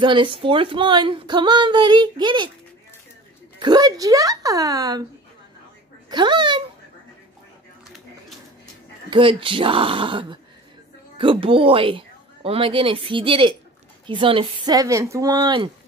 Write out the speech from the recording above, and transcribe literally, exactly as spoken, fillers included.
On his fourth one. Come on, buddy. Get it. Good job. Come on. Good job. Good boy. Oh my goodness, he did it. He's on his seventh one.